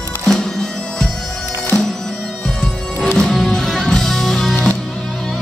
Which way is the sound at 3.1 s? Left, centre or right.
Centre.